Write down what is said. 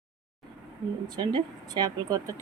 ఉంచండి చేపల కూరతో.